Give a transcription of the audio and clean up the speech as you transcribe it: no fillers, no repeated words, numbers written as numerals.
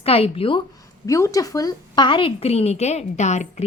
Sky blue, beautiful parrot ಗ್ರೀನಿಗೆ dark green.